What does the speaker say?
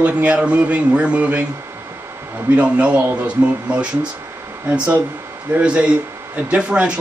Looking at are moving, we're moving. We don't know all of those motions. And so there is a differential.